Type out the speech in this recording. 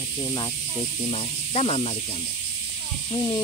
始まってきました、まんまるちゃんも。ミミ。